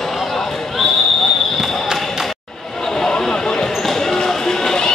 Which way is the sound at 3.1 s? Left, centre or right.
Left.